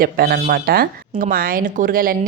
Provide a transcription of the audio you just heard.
చెప్పాను అనమాట. ఇంకా మా ఆయన కూరగాయలన్నీ.